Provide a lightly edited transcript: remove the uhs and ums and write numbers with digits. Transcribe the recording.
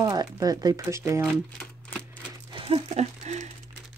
But they push down.